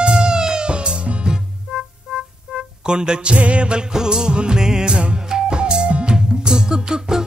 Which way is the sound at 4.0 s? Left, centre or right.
Centre.